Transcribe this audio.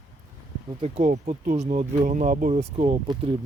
До такого потужного двигуна обов'язково потрібно.